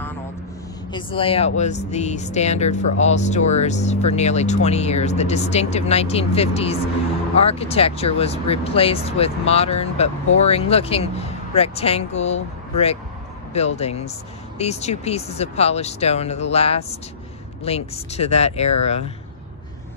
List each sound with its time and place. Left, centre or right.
0.9 s speech: centre